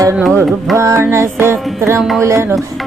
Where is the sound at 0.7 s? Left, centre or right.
Right.